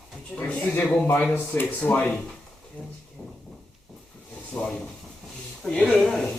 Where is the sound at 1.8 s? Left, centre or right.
Centre.